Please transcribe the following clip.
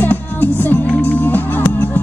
Sound the same.